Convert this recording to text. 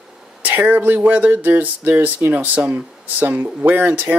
terribly weathered. There's you know, some wear and tear.